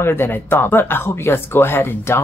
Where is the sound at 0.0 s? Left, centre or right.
Left.